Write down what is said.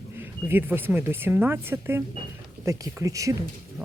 Від 8 до 17. Такі ключі.